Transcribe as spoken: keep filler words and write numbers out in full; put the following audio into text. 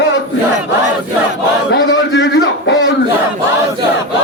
মমতা ব্যানার্জি জিন্দাবাদ।